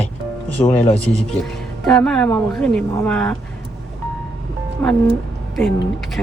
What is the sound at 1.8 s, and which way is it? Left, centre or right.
Speech, centre.